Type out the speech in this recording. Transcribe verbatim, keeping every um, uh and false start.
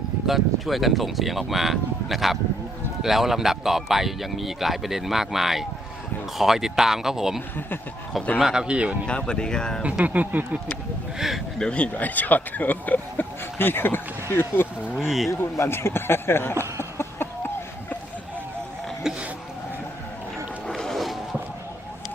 ก็ช่วยกันส่งเสียงออกมานะครับ แล้วลำดับต่อไปยังมีอีกหลายประเด็นมากมาย คอยติดตามครับผม ขอบคุณมากครับพี่วันนี้ ครับสวัสดีครับ เดี๋ยวมีอีกหลายช็อตพี่พี่พูด อุ้ย พี่พูดมัน